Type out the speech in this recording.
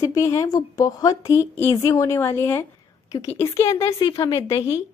recipe है वो बहुत ही इजी होने वाली है, क्योंकि इसके अंदर सिर्फ हमें दही,